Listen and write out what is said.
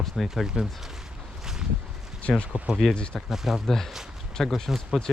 Tak więc ciężko powiedzieć tak naprawdę, czego się spodziewać.